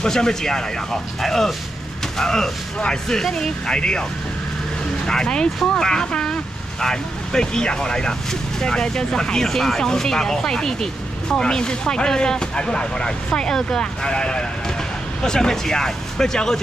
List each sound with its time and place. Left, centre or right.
0.0 s speech: centre
5.0 s speech: centre